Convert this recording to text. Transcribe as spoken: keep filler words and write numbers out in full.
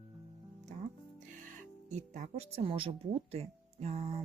Так. І також це може бути.